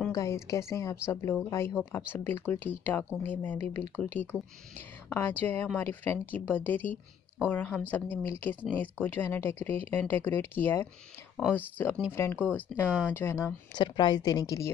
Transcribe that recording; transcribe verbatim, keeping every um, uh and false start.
Guys, कैसे हैं आप सब लोग? I hope आप सब बिल्कुल ठीक ठाक होंगे। मैं भी बिल्कुल ठीक हूँ। आज जो है हमारी फ्रेंड की बर्थडे थी और हम सब ने मिल के इसको जो है ना डेकोरेट डेकोरेट किया है और उस अपनी फ्रेंड को जो है ना सरप्राइज़ देने के लिए।